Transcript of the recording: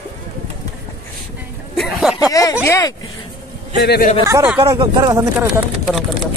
Bien, bien. Ve, ve, ve, ve. Carga, carga, carga, carga, carga, perdón, carga.